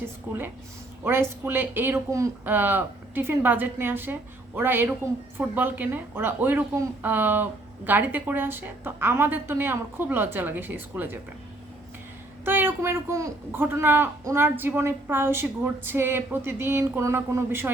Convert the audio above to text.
স্কুলে, ওরা স্কুলে এইরকম টিফিন বাজেট নিয়ে আসে, ওরা এরকম ফুটবল কেনে, ওরা ওই রকম গাড়িতে করে আসে, তো আমাদের তো নিয়ে আমার খুব লজ্জা লাগে সেই স্কুলে যেতে। তো এরকম এরকম ঘটনা ওনার জীবনে প্রায়শই ঘটছে, প্রতিদিন কোনো না কোনো বিষয়।